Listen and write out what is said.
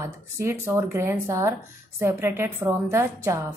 Seeds और grains are separated from the chaff.